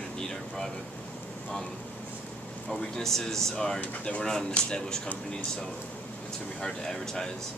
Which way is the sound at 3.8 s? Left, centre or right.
Left.